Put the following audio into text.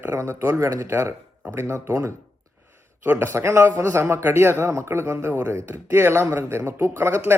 வந்து தோல்வி அடைஞ்சிட்டார் அப்படின்னு தான் தோணுது. So second half வந்து செம்ம கடியாக இருக்கிறதுனால மக்களுக்கு வந்து ஒரு திருப்தியே இல்லாமல் இருக்குது தெரியுமா? தூக்கலகத்தில்.